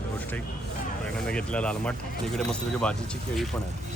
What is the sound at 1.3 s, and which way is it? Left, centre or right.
Speech, centre.